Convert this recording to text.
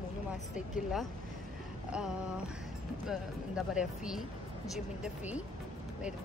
3 മാസത്തേക്കുള്ള എന്താ പറയുക, ഫീ, ജിമ്മിന്റെ ഫീ വരുന്നത്.